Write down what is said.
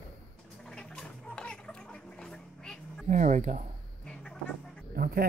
There we go. Okay.